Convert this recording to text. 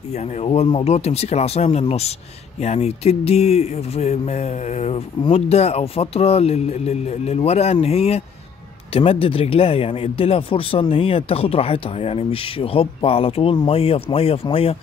يعني هو الموضوع تمسك العصاية من النص، يعني تدي في مدة أو فترة للورقة ان هي تمدد رجلها، يعني اديلها فرصة ان هي تاخد راحتها، يعني مش هوب على طول مية في مية في مية.